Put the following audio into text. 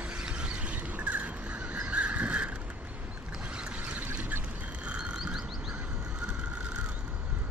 (no speech)